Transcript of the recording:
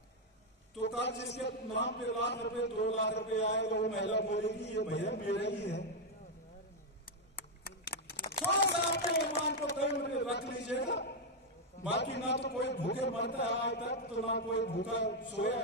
तो कल जिसके नाम पे लाख रुपए, 2 लाख रुपए आएगा, वो महिला बोलेगी, ये भैया मेरा ही है। थोड़ा सा अपने ईमान को कायम रख लीजिएगा। बाकी ना तो कोई भूखे मरता है आज तक, तो ना कोई भूखा सोया।